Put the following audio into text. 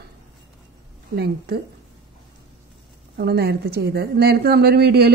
Length നമ്മൾ നേരത്തെ നമ്മളൊരു വീഡിയോയിൽ.